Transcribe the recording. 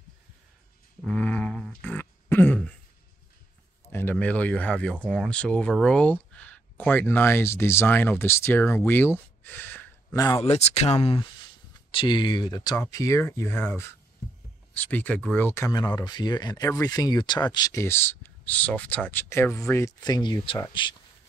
In the middle you have your horn. So overall, quite nice design of the steering wheel. Now let's come to the top here. You have speaker grill coming out of here, and everything you touch is soft touch. Everything you touch.